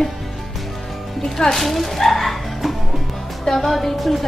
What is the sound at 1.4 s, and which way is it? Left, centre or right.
Music, centre.